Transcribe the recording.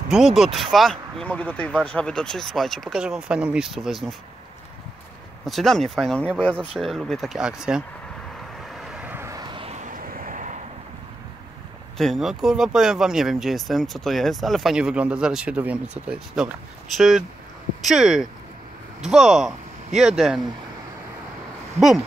Długo trwa. Nie mogę do tej Warszawy dotrzeć. Słuchajcie, pokażę wam fajną miejscówę znów. Znaczy dla mnie fajną, nie? Bo ja zawsze lubię takie akcje. Ty, no kurwa, powiem wam, nie wiem gdzie jestem, co to jest, ale fajnie wygląda, zaraz się dowiemy, co to jest. Dobra. 3, 3, 2, 1, bum!